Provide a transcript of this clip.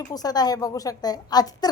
पुसत आहे, बघू शकताय. आधी तर.